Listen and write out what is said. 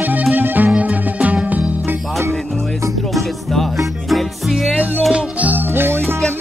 Padre nuestro que estás en el cielo, hoy que